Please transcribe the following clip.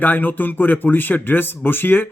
গায়ে নতুন করে পুলিশের ড্রেস বসিয়ে।